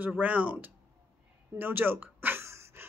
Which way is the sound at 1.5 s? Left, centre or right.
Right.